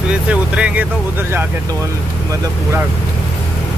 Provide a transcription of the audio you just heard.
से उतरेंगे तो उधर जाके टोल मतलब पूरा।